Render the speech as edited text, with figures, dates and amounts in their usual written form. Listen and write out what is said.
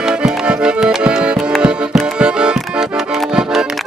(no speech)